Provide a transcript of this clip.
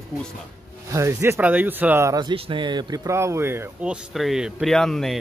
Вкусно. Здесь продаются различные приправы, острые, пряные.